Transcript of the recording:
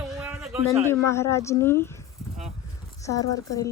નંદી મહારાજની સારવાર કરેલી.